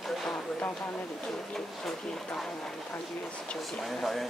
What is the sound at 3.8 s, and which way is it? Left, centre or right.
Speech, centre.